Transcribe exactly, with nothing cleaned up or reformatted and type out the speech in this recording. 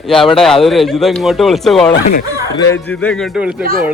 എവിടെ? അത് രജിത ഇങ്ങോട്ട് വിളിച്ച കോളാണ്. രജിത ഇങ്ങോട്ട് വിളിച്ച കോൾ.